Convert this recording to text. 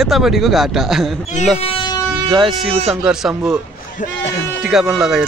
यतापट्टिको घाटा। ल जय शिव शङ्कर शम्भु, टिका पनि लगाइयो।